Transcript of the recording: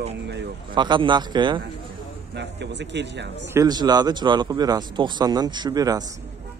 Unga yo'q. Faqat naqdga, ya? Naqdga bo'lsa kelishamiz. Kelishiladi, chiroyli qilib berasiz. 90 dan tushib berasiz.